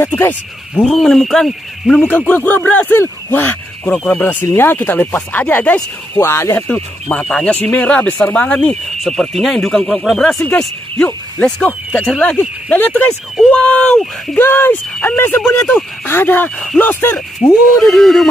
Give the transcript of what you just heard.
Lihat tuh guys, burung menemukan kura-kura Brasil. Wah, kura-kura Brasilnya kita lepas aja guys. Wah, lihat tuh, matanya si merah besar banget nih. Sepertinya indukan kura-kura Brasil guys. Yuk, let's go, kita cari lagi. Nah, lihat tuh guys. Wow, guys, amazing lihat tuh. Ada lobster. Waduh,